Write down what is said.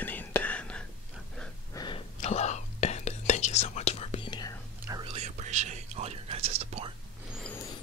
Then, hello, and thank you so much for being here. I really appreciate all your guys' support.